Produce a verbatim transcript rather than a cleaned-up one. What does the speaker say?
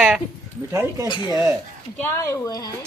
मिठाई कैसी है? क्या आए हुए हैं?